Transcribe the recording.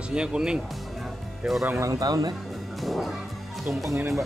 Nasinya kuning, kayak orang ulang tahun ya. Tumpeng ini, Mbak.